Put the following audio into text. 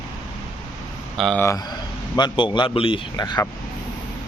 บ้านโป่งราชบุรีนะครับ